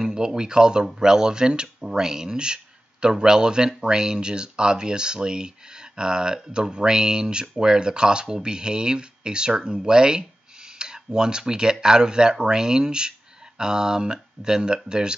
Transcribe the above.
What we call the relevant range. The relevant range is obviously the range where the cost will behave a certain way. Once we get out of that range, then there's